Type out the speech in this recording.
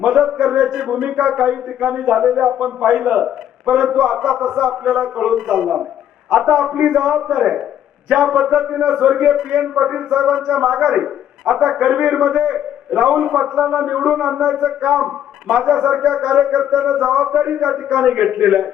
मदत करण्याची भूमिका काही ठिकाणी झालेली आपण पाहिलं, परंतु आता तसं आपल्याला कळून चालणार नाही. आता आपली जबाबदारी आहे, ज्या पद्धतीनं स्वर्गीय PN Patil साहेबांच्या माघारी आता करवीरमध्ये राहुल पाटलांना निवडून आणण्याचं काम माझ्यासारख्या कार्यकर्त्यांना जबाबदारी त्या ठिकाणी घेतलेलं आहे.